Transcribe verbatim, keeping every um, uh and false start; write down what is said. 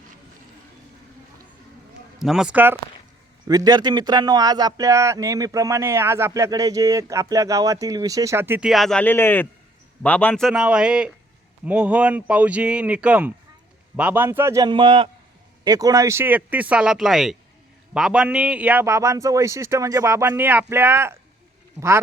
नमस्कार विद्यार्थी मित्रांनो, आज आपल्या नेहमीप्रमाणे आज आपल्याकडे जे एक आपल्या गावातील विशेष अतिथी आज आलेले आहेत. बाबांचं नाव आहे मोहन पावजी निकम. बाबांचा जन्म एकोणावीसशे एकतीस सालातला आहे. बाबांनी या बाबांचं वैशिष्ट्य म्हणजे बाबांनी आपल्या भारत.